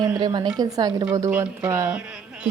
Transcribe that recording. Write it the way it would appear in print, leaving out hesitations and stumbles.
ಅಂದರೆ ಮನೆ ಕೆಲಸ ಆಗಿರ್ಬೋದು ಅಥವಾ.